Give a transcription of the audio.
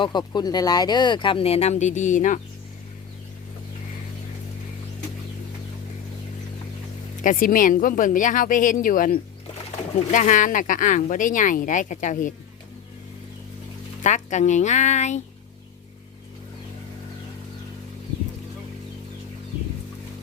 ขอบคุณหลายๆเด้อคำแนะนำดีๆเนาะ กะสิแม่นความเพิ่นบ่อยากเฮาไปเห็นอยู่อัน มุกดาหารน่ะก็อ่างบ่ได้ใหญ่ได้เขาเจ้าเฮ็ด ตักก็ง่ายๆ